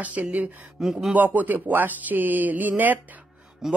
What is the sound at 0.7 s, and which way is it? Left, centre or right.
Speech, centre.